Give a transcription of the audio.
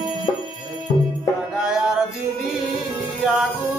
জায়গায় আর দিবি আগুন।